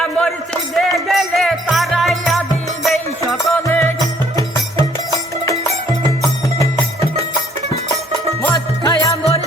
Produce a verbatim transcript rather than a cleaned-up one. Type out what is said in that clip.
মসজিদে গেলে তারাইয়া দিবে সকলে। মদ খায়া।